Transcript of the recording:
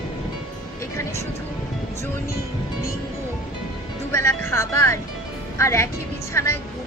এখানে শুধু যোনি, লিঙ্গ, দুবেলা খাবার আর একই বিছানায়।